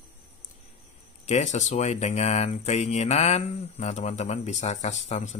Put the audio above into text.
Oke, sesuai dengan keinginan. Nah, teman-teman bisa custom sendiri.